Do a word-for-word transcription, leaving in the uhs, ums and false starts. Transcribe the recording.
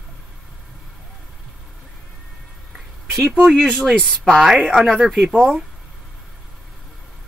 People usually spy on other people.